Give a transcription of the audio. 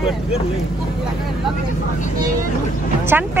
ฉันเป